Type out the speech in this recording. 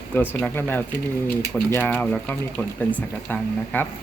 ตัวสุนัขและแมวที่มีขนยาวแล้วก็มีขนเป็นสังกะตังนะครับ